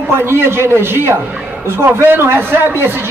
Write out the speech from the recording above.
Companhia de energia, os governos recebem esse